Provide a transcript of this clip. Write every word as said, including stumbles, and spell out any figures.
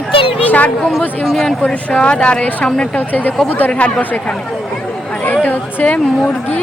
ষাট গম্বুজ ইউনিয়ন পরিষদ। আর এর সামনেরটা হচ্ছে যে কবুতরের হাট বসে এখানে। আর এটা হচ্ছে মুরগি।